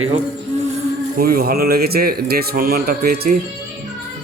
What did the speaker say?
যাই হোক, খুবই ভালো লেগেছে যে সম্মানটা পেয়েছি।